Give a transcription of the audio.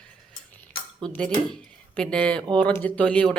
മുന്തിരി, പിന്നെ ഓറഞ്ച് തൊലി.